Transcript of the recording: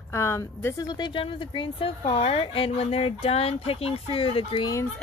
This is what they've done with the greens so far, and when they're done picking through the greens